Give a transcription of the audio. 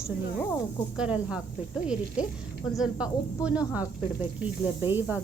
ನೀವು ಕುಕ್ಕರಲ್ಲಿ ಹಾಕಿಬಿಟ್ಟು ಈ ರೀತಿ ಒಂದು ಸ್ವಲ್ಪ ಉಪ್ಪು ಹಾಕಿಬಿಡ್ಬೇಕು ಈಗಲೇ ಬೇಯುವಾಗ.